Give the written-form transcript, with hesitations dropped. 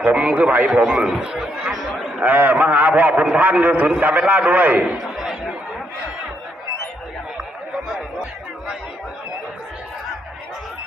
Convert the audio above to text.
ผมคือไผผม มาหาพ่อบุญพันธ์อยู่ศูนย์จับเวลาด้วย